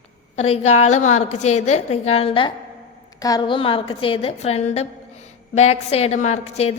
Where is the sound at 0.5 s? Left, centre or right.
Left.